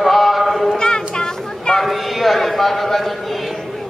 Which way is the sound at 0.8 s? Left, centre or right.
Left.